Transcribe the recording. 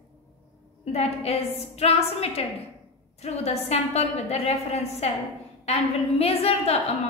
that is transmitted through the sample with the reference cell and will measure the amount.